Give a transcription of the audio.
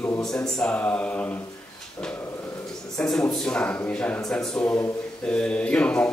Senza emozionarmi, cioè nel senso, io non ho